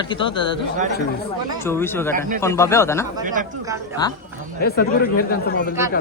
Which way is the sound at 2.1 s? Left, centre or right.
Right.